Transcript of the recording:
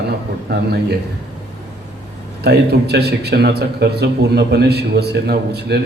फुटणार नाही आहे. ताई, तुमच्या शिक्षणाचा खर्च पूर्णपणे शिवसेना उचलेल.